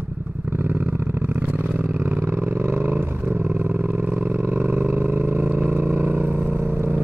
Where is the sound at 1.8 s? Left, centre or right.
Right.